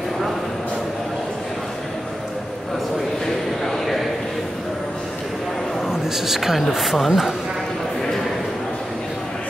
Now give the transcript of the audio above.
Oh, this is kind of fun.